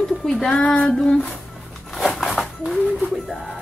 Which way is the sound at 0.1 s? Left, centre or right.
Centre.